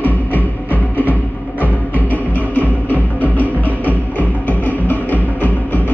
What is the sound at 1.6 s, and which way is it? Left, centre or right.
Music, left.